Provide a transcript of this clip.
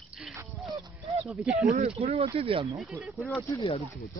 伸びてる。これは手でやるの？これは手でやるってこと？